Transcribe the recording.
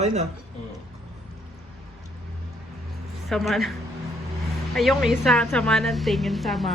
Na. Sama na. Ay, yung isa, sama ng tingin sa.